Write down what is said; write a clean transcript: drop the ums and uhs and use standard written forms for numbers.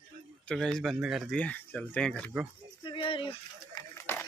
तो गाइस बंद कर दिए, चलते हैं घर को।